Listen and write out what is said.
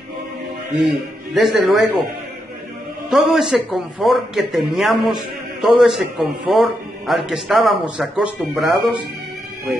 Y desde luego, todo ese confort que teníamos, todo ese confort al que estábamos acostumbrados, pues.